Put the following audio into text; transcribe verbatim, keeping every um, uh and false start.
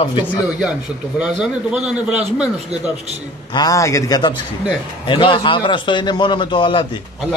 Αυτό που λέει ο Γιάννης, ότι το βράζανε, το βάζανε βρασμένο στην κατάψυξη. Α, για την κατάψυξη. Ναι. Ενώ άβραστο είναι μόνο με το αλάτι.